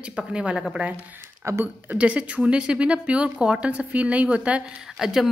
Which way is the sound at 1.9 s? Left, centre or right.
Centre.